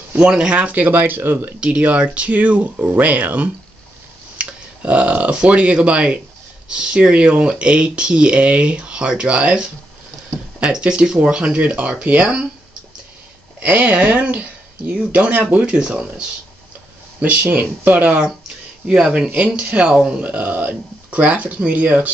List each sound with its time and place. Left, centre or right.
0.3 s speech: centre
0.6 s speech: right
1.6 s speech: right
13.6 s speech: right
15.6 s speech: centre
17.2 s speech: right
18.9 s speech: centre
19.2 s speech: right
20.2 s speech: right